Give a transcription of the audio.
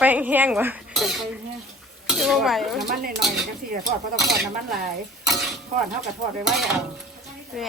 ไฟแห้งวะ ไฟแห้ง คือว่าใหม่ น้ำมันหน่อยๆจังซี่ทอดบ่ต้องทอดน้ำมันหลาย ทอดเฮาก็ทอดไว้ไว้เอา